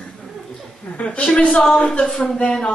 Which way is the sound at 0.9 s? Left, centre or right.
Left.